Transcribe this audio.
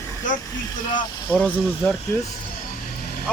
400 lira. Horozumuz 400.